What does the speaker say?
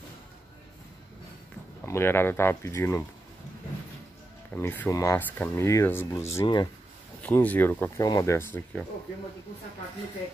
A mulherada tava pedindo pra mim filmar as camisas, as blusinhas. 15 euros, qualquer uma dessas aqui, ó.